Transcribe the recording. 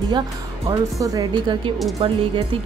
दिया और उसको रेडी करके ऊपर ले गए थे।